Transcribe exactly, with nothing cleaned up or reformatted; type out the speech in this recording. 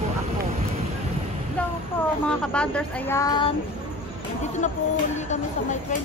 Po ako. Hello po mga kabanders, ayan. Dito na po hindi kami sa may train.